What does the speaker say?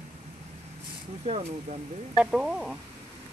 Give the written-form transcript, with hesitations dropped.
చూసావా నువ్వు దాన్ని? అటు.